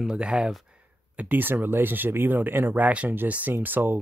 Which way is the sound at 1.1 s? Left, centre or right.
Right.